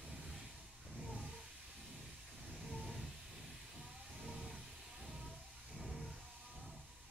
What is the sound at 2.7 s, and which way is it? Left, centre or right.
Hiss, centre.